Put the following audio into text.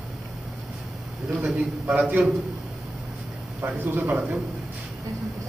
Tenemos aquí, paratión. ¿Para qué se usa el paratión?